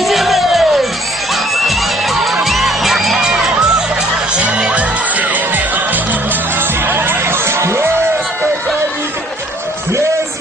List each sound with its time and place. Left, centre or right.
0.0 s music: centre
4.4 s music: centre; by 7.9 s right